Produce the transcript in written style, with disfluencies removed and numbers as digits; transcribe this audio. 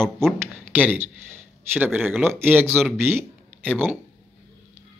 Output ক্যারির, সেটা বের হয়ে গেল। এ এক্সর বি এবং।